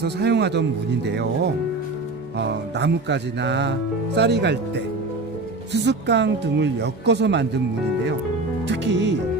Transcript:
사용하던 문인데요. 나뭇가지나 쌀이 갈 때 수수깡 등을 엮어서 만든 문인데요. 특히